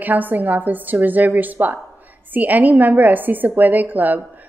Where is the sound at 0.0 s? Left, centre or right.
Right.